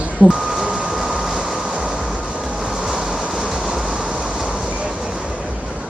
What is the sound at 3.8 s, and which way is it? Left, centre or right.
Train, right.